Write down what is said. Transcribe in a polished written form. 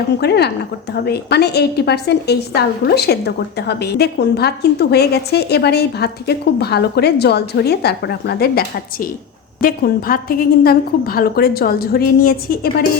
এরকম করে রান্না করতে হবে, মানে 80% এই চালগুলো সেদ্ধ করতে হবে। দেখুন ভাত কিন্তু হয়ে গেছে। এবারে এই ভাত থেকে খুব ভালো করে জল ঝরিয়ে তারপর আপনাদের দেখাচ্ছি। দেখুন ভাত থেকে কিন্তু আমি খুব ভালো করে জল ঝরিয়ে নিয়েছি। এবারে